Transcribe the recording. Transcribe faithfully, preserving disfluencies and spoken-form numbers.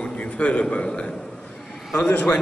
You've heard about that. Others went.